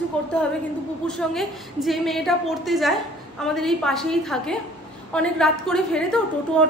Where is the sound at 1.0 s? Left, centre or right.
Centre.